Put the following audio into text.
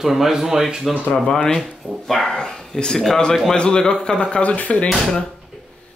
Doutor, mais um aí te dando trabalho, hein? Opa! Esse caso aí, mas o legal é que cada caso é diferente, né?